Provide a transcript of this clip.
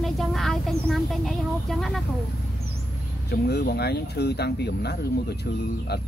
អីចឹងឲ្យទិញថ្នាំទិញអីហូបចឹងណាគ្រូ។ ជំងឺបងឯងហ្នឹងឈឺតាំងពីកំណើតឬមួយក៏ឈឺអត់?